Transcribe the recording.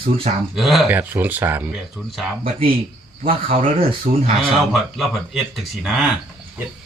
03 เออ 803 803 บัดนี้ว่าเขาแล้วเด้อ053 เราผัดเอ็ดจังซี่นะเอ็ด